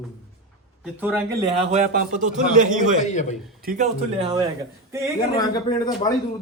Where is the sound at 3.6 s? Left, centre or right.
Right.